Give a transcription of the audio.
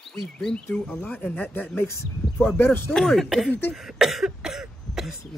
We've been through a lot, and that makes for a better story. If you think.